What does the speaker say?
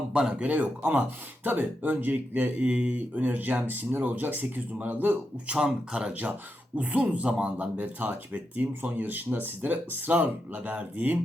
Bana göre yok. Ama tabii öncelikle önereceğim isimler olacak. 8 numaralı Uçan Karaca. Uzun zamandan beri takip ettiğim, son yarışında sizlere ısrarla verdiğim.